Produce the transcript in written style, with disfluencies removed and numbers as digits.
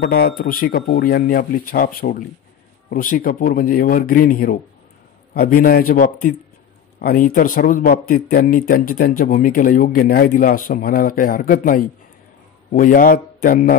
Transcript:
चित्रपटात ऋषी कपूर यांनी आपली छाप सोडली. ऋषी कपूर म्हणजे एव्हरग्रीन हिरो. अभिनयाच्या बाबतीत आणि इतर सर्वच बाबतीत त्यांनी त्यांच्या त्यांच्या भूमिकेला योग्य न्याय दिला असं म्हणायला काही हरकत नाही व यात त्यांना.